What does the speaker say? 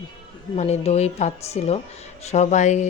মানে দই পাচ্ছিল সবাই।